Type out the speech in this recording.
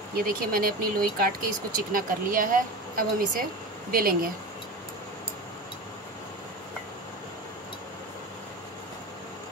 ये देखिए, मैंने अपनी लोई काट के इसको चिकना कर लिया है। अब हम इसे बेलेंगे।